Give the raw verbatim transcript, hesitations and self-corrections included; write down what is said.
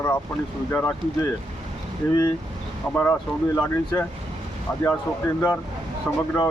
આપવાની સુવિધા રાખવી જોઈએ એવી અમારા સૌની લાગણી છે. આજે આ શોકની અંદર સમગ્ર.